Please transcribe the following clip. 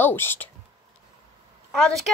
Ghost. Oh, this guy.